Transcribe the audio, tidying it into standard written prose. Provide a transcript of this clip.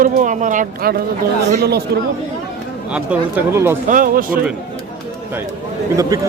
করবো আমার 8,000 10,000 হলেও লস করবো। 8-10 হাজার টাকা হলো লস হ্যাঁ, অবশ্যই। করবেন তাই, কিন্তু বিক্রি।